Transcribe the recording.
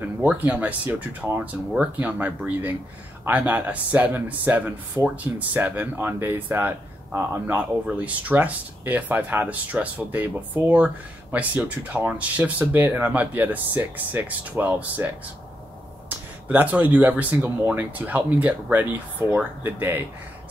Been working on my CO2 tolerance and working on my breathing, I'm at a 7, 7, 14, 7 on days that I'm not overly stressed. If I've had a stressful day before, my CO2 tolerance shifts a bit and I might be at a 6, 6, 12, 6. But that's what I do every single morning to help me get ready for the day.